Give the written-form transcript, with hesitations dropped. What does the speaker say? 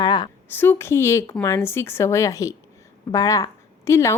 बाळा, सुख ही एक मानसिक सवय आहे. बाळा, ती लावून.